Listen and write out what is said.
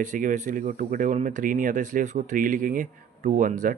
वैसे के वैसे लिखो, 2 के टेबल में 3 नहीं आता इसलिए उसको 3 लिखेंगे, 2 1 ज़ा।